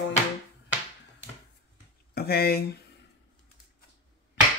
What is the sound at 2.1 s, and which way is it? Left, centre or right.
Speech, left.